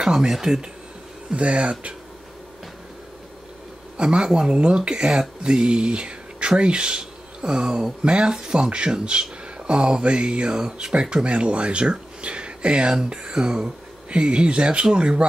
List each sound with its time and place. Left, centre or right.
0.0 s speech: centre
1.3 s speech: right
3.9 s speech: right